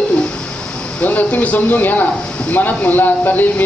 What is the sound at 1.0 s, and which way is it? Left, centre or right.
Speech, left.